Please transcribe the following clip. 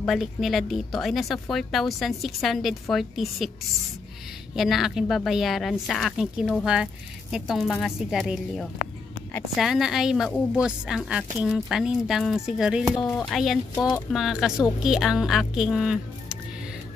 Balik nila dito ay nasa 4,646. Yan ang aking babayaran sa aking kinuha nitong mga sigarilyo. At sana ay maubos ang aking panindang sigarilyo. Ayan po mga kasuki ang aking